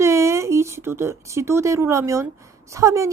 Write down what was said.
네, 이 지도대로라면 사면이